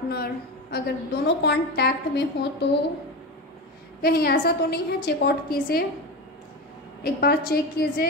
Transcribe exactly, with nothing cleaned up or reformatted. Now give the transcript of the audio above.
अगर दोनों कांटेक्ट में हो तो कहीं ऐसा तो नहीं है, चेकआउट कीजिए, एक बार चेक कीजिए।